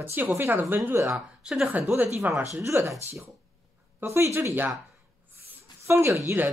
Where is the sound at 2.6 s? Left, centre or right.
Right.